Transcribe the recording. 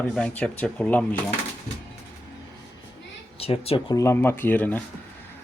Ben kepçe kullanmayacağım. Kepçe kullanmak yerine.